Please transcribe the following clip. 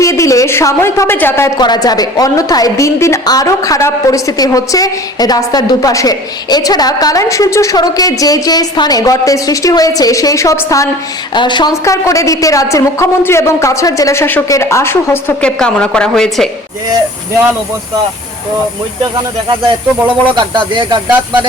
দিলে সাময়িকভাবে যাতায়াত করা যাবে, অন্যথায় দিন দিন আরো খারাপ পরিস্থিতি হচ্ছে রাস্তার দুপাশে। এছাড়া কালাইন শিলচর সড়কে যে যে স্থানে গর্তের সৃষ্টি হয়েছে সেই সব স্থান সংস্কার করে দিতে রাজ্যের মুখ্যমন্ত্রী এবং কাছাড় জেলা শাসকের আশু হস্তক্ষেপ কামনা করা হয়েছে। যে বেহাল অবস্থা, তো মধ্যখানে দেখা যায় এত বড় বড় গাড্ডা, যে গাড্ডাত মানে।